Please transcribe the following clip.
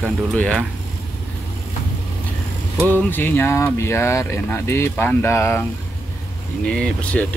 Dulu ya. Fungsinya biar enak dipandang. Ini bersih.